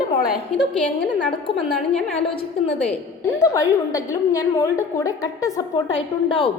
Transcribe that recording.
മോളെ, ഇതൊക്കെ എങ്ങനെ നടക്കുമെന്നാണ് ഞാൻ ആലോചിക്കുന്നത്. എന്ത് വഴിയുണ്ടെങ്കിലും ഞാൻ മോളുടെ കൂടെ കട്ട സപ്പോർട്ടായിട്ടുണ്ടാവും.